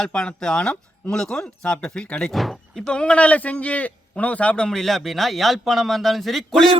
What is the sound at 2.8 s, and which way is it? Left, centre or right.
Speech, centre.